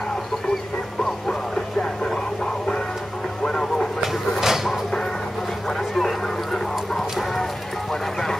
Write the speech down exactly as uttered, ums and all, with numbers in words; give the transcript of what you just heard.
Before you get bum rushed. When I roll, I do the when I stroll, I do the when I bounce.